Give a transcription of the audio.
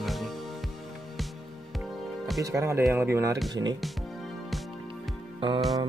Tapi sekarang ada yang lebih menarik di sini.